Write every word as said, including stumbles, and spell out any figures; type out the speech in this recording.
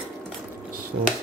So.